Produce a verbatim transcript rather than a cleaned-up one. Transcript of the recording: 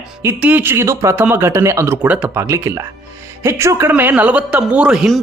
ಇತ್ತೀಚೆಗೆ ಇದು ಪ್ರಥಮ ಘಟನೆ ಅಂದ್ರೂ ಕೂಡ ತಪ್ಪಾಗ್ಲಿಕ್ಕಿಲ್ಲ. ಹೆಚ್ಚು ಕಡಿಮೆ ನಲವತ್ತ ಮೂರು ಹಿಂದೂ.